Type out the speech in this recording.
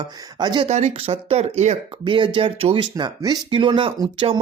આજે તારીખ 17/1/2024ના 20 કિલોના ઊંચા.